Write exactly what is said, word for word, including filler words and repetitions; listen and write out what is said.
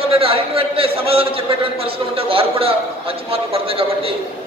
అడిగిన వెంటనే సమాధానం చెప్పేటువంటి పరిస్థితులు ఉంటే వారు కూడా మంచి మార్కులు పడతాయి. కాబట్టి.